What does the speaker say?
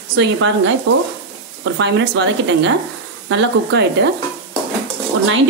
So இங்கே பாருங்கள், இப்போது ஒரு 5 மினிட்ஸ் வதக்கிட்டேங்க. நல்லா குக் ஆகிட்டு ஒரு 90.